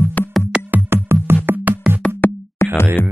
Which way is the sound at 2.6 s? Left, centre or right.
Left.